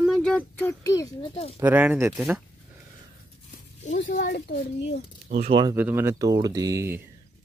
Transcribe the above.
जो छोटी है इसमें तो। फिर रहने देते ना। उस वाले तोड़ लियो। उस वाले पे तो मैंने तोड़ दी।